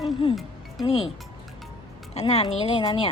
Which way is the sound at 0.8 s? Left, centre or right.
Centre.